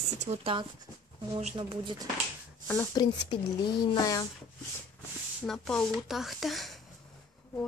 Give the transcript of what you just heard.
Вот так можно будет. Она, в принципе, длинная. На полу так-то.